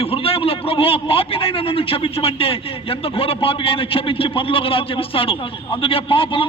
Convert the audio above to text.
హృదయంలో ప్రభు పాపినైనా నన్ను క్షమించమంటే ఎంత ఘోర పాపికైనా క్షమించి పరలోక రాజ్యం ఇస్తాడు. అందుకే పాపులను.